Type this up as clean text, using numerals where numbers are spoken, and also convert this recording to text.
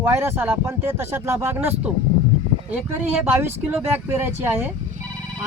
Virus आला, पण ते तशातला भाग नसतो. एकरी हे 22 किलो बॅग पेरायची आहे.